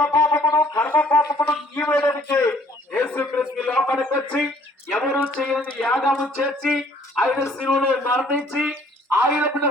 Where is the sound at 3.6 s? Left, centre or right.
Centre.